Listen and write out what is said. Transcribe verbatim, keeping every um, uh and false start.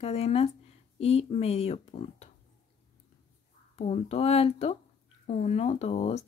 Cadenas y medio punto. Punto alto, uno, dos,